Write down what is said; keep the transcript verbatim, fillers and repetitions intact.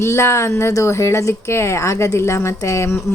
ಇಲ್ಲ ಅನ್ನೋದು ಹೇಳೋದಕ್ಕೆ ಆಗೋದಿಲ್ಲ. ಮತ್ತು.